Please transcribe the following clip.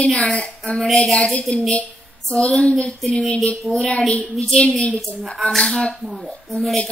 നമ്മുടെ രാജ്യത്തിന്റെ സ്വാതന്ത്ര്യത്തിനു വേണ്ടി പോരാടി വിജയം നേടിത്തന്ന ആ മഹാത്മാവ് നമ്മുടെ.